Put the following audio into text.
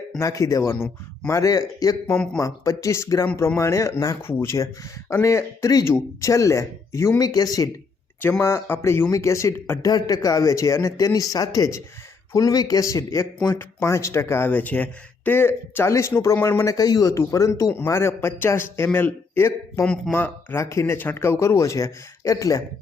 નાખી દેવાનું. મારે એક પંપમાં 25 ગ્રામ પ્રમાણે નાખવું છે. અને ત્રીજું, છેલ્લે હ્યુમિક એસિડ, જેમાં આપણે હ્યુમિક એસિડ 18% આવે છે અને તેની સાથે જ ફુલવિક એસિડ 1.5% આવે છે. તે 40નું પ્રમાણ મને કહ્યું હતું, પરંતુ મારે 50 ml એક પંપમાં રાખીને છંટકાવ કરવો છે, એટલે.